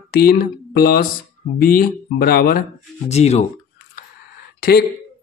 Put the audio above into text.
3 plus b बराबर 0, ठीक।